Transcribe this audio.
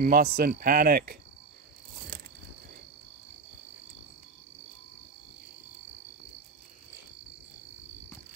Mustn't panic.